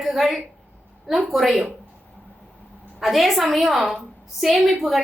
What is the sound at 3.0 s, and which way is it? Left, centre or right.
A woman's voice, centre.